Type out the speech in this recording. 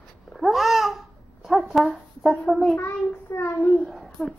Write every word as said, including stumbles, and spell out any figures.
Huh? Ta-ta. Is that for me? Thanks, Ronnie.